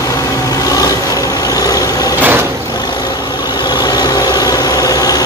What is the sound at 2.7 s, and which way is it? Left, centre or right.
Vehicle, left.